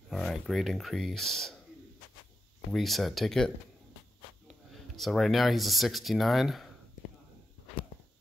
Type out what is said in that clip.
All right, grade increase, reset ticket. So right now he's a 69.